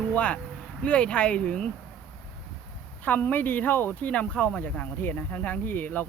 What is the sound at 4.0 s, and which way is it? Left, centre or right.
Speech, left.